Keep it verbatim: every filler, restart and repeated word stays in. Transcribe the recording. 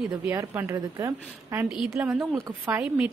இதை வியர் பண்ணுறதுக்கு. அண்ட் இதில் வந்து உங்களுக்கு ஃபைவ் மீட்டர்.